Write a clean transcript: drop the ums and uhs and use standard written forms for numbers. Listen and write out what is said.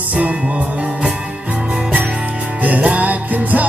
Someone that I can talk.